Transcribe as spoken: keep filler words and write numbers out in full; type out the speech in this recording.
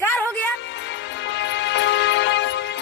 हो गया।